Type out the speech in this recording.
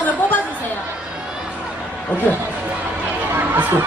뽑아주세요. 오케이. Let's go.